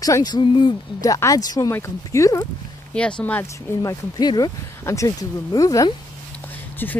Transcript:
Trying to remove the ads from my computer. Yeah, some ads in my computer. I'm trying to remove them to feel.